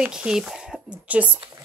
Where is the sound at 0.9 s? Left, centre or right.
Right.